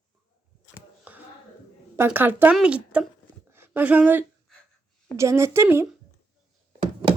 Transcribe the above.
Ben kalpten mi gittim? Ben şu anda cennette miyim?